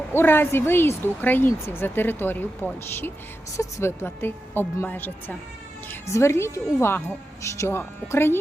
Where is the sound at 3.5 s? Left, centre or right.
Left.